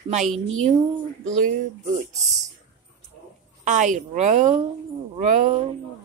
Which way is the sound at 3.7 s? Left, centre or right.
Right.